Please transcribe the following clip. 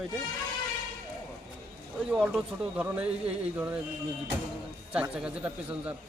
এটা ওই যে অল্টো ছোটো ধরনের এই ধরনের মিউজিক, চার চাকা, যেটা প্যাসেঞ্জার।